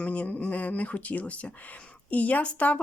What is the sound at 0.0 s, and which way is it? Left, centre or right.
A woman's voice, left.